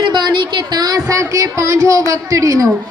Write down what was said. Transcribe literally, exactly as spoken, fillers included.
مهرباني ڪه توهان اسان کي پنهنجو وقت ڏنو.